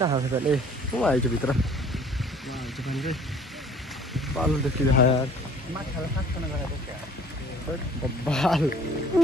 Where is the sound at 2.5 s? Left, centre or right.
Centre.